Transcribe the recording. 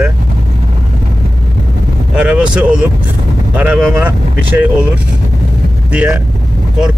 Arabası olup arabama bir şey olur diye.